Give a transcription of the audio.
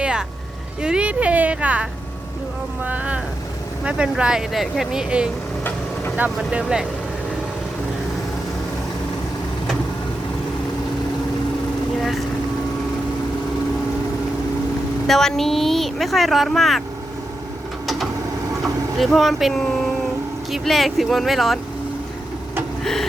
อะอยู่ที่เทค่ะดูเอามา ไม่เป็นไรแดดแค่นี้เอง ดำเหมือนเดิมแหละ นี่นะคะ แต่วันนี้ไม่ค่อยร้อนมาก หรือเพราะมันเป็น คลิปแรกถึงมันไม่ร้อน